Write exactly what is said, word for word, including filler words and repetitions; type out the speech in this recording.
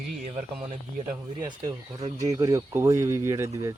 এবার মনে বিয়েটা হবে রে আজকে, ঘটক যে করি কবই বিয়েটা দিবে।